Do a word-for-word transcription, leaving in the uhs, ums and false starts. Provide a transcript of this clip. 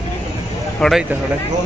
হড়াইতে Horai.